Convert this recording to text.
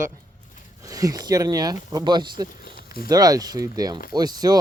Херня, пробачте. Далі йдемо. Ось.